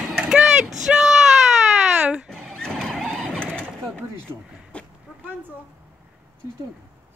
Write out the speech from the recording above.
Good job! I thought Pretty's Duncan. Rapunzel. She's Duncan.